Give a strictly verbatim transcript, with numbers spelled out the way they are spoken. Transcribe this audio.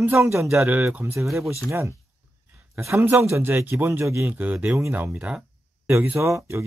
삼성전자를 검색을 해보시면 삼성전자의 기본적인 그 내용이 나옵니다. 여기서 여기.